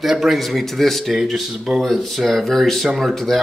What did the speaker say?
That brings me to this stage. This is a bow that's very similar to that.